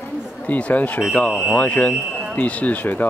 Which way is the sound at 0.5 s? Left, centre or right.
Left.